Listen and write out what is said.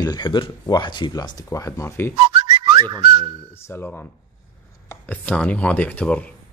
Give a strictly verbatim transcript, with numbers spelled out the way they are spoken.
للحبر، واحد فيه بلاستيك واحد ما فيه. أيضا السالوران الثاني، وهذا يعتبر.